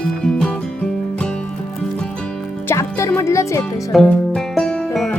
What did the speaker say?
Chapter मधलंच येतंय सगळं. हे बघा.